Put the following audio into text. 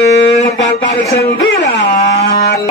Umpan tarik 9.